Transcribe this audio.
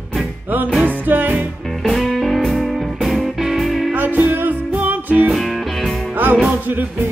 Understand? I just want you, I want you to be.